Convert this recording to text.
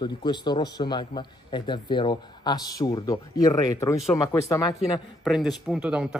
Di questo rosso magma è davvero assurdo. Il retro, insomma, questa macchina prende spunto da un